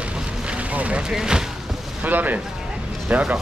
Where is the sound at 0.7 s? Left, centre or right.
Right.